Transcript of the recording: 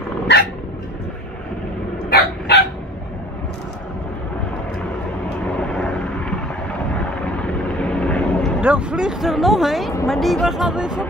Er vliegt er nog een, maar die was alweer voorbij.